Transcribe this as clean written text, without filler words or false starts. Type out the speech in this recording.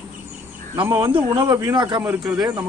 நம்ம வந்து உணவை வீணாக்காம இருக்கிறதே நம்ம.